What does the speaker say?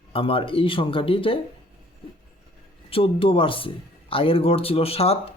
আমার এই সংখ্যাটিতে 14 বাড়ছে। আগের গড় ছিল 7।